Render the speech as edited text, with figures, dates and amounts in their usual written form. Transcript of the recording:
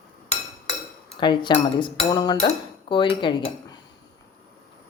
കഴിച്ചാൽ മതി. സ്പൂണും കൊണ്ട് കോരി കഴിക്കാം.